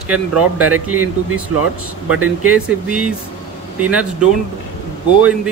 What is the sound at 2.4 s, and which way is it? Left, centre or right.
Speech, centre.